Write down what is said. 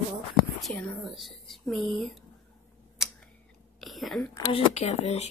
Welcome to my channel. This is me, and I just can't finish.